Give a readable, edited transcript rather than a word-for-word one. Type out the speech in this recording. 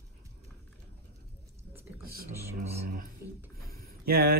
It's because of the shoes, feet. Yeah.